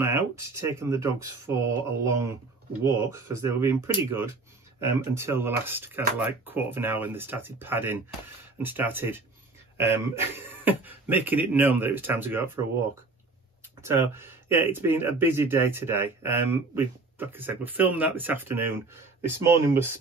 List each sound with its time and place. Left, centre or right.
0.0 s speech: centre
10.3 s speech: centre
13.7 s speech: centre